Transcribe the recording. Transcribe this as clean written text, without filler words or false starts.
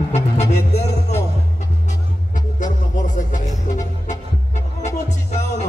Mi eterno amor secreto. ¿Cómo chingado?